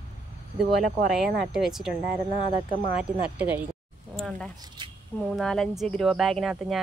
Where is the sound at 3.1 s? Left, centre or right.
Centre.